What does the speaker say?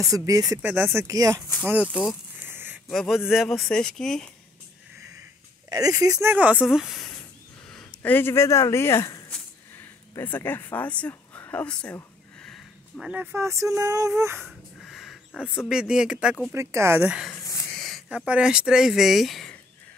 Subir esse pedaço aqui, ó, onde eu tô. Eu vou dizer a vocês que é difícil o negócio, viu? A gente vê dali, ó, pensa que é fácil, é o céu. Mas não é fácil não, viu? A subidinha aqui tá complicada. Já parei umas 3 vezes.